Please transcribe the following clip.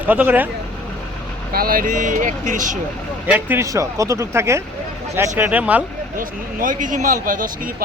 কত করে? কালারি 3100। 3100। কতটুক থাকে এক ক্রেটে মাল? 9 কেজি মাল পায়, 10 কেজি।